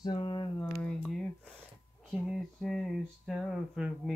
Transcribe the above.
On you, kiss yourself for me.